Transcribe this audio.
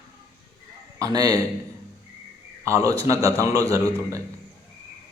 అనే ఆలోచన గతంలో జరుగుతుండే.